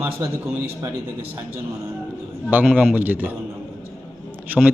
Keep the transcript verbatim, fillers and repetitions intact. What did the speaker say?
মার্ক্সবাদী communist party থেকে ষাটজন মনোনয়ন দেবেন। বাগুন গ্রাম পঞ্চায়েতে। বাগন গ্রাম পঞ্চায়েত। সমিতি।